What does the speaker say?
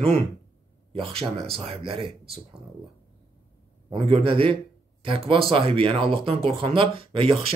Yaxşı əməl sahibləri, subhanallah. Onu gör nədir? Təqva sahibi, yəni Allahdan qorxanlar və yaxşı.